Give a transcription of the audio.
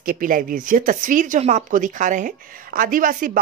KP live news. यह तस्वीर जो हम आपको दिखा रहे हैं, आदिवासी।